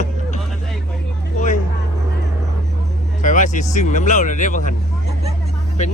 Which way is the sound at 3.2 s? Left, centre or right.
Left.